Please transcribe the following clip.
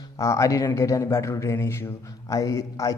I didn't get any battery drain issue. I